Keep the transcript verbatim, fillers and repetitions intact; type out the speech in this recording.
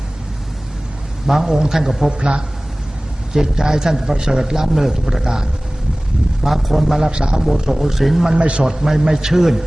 บางองค์ท่านก็พบพระ จิตใจท่านประเสริฐล้ำเลิศทุกประการ บางคนมารักษาอุโบสถศีลมันไม่สดไม่ไม่ชื่น